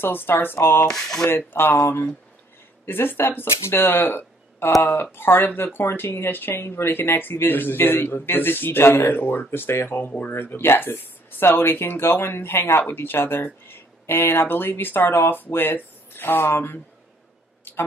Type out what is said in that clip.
Starts off with, is this the episode, the part of the quarantine has changed where they can actually visit each other? The stay-at-home order has been lifted. So they can go and hang out with each other. And I believe we start off with